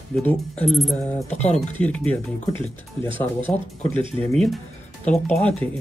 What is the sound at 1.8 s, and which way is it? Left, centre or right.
Speech, centre.